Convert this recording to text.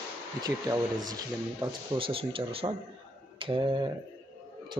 ኢትዮጵያ ወደዚህ ለመምጣት process ኡን ጨርሷል።